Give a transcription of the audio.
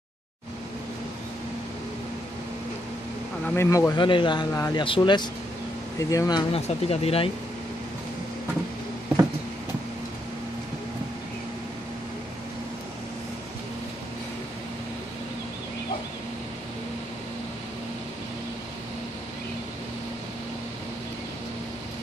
Ahora mismo cogió la azules y tiene una satica tirada ahí.